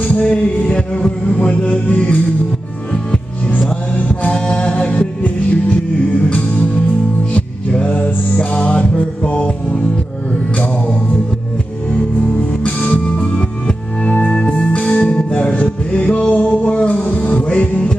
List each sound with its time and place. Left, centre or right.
0.1 s music: left
4.1 s music: left
7.8 s music: left
8.4 s music: left
11.9 s music: left
13.4 s music: left